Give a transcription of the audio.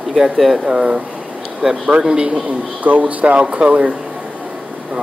You got that burgundy and gold style color.